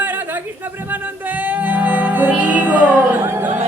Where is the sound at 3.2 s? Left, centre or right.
Right.